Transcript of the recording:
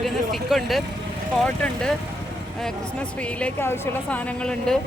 സ്റ്റിക്കുണ്ട്, പോട്ടുണ്ട്, Christmas ട്രീയിലേക്ക് ആവശ്യമുള്ള സാധനങ്ങളുണ്ട്.